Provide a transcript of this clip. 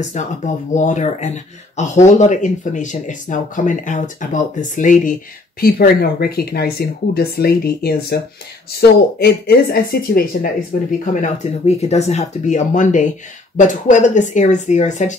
Is now above water, and a whole lot of information is now coming out about this lady. People are now recognizing who this lady is. So it is a situation that is going to be coming out in a week. It doesn't have to be a Monday, but whoever this Aries, Leo,